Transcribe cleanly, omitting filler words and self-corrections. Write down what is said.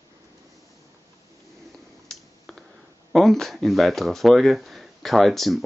Und in weiterer Folge Calcium.